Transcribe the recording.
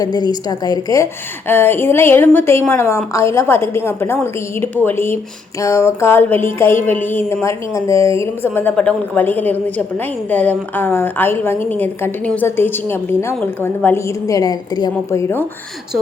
வந்து ரீஸ்டாக் ஆகிருக்கு. இதெல்லாம் எலும்பு தேய்மானம் ஆயிலெலாம் பார்த்துக்கிட்டிங்க அப்படின்னா உங்களுக்கு இடுப்பு வலி, கால் வலி, கை வலி, இந்த மாதிரி நீங்கள் அந்த எலும்பு சம்மந்தப்பட்ட உங்களுக்கு வலிகள் இருந்துச்சு அப்படின்னா இந்த ஆயில் வாங்கி நீங்கள் கண்டினியூஸாக தேய்ச்சிங்க அப்படின்னா உங்களுக்கு வந்து வலி இருந்த இடம் தெரியாமல் போயிடும். ஸோ.